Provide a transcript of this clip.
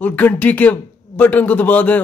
और घंटी के बटन को दबा दें।